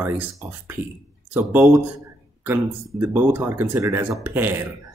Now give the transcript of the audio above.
Price of P. So both are considered as a pair.